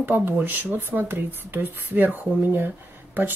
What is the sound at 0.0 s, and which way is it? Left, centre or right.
Speech, right.